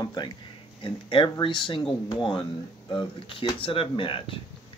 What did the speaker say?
Something. And every single one of the kids that I've met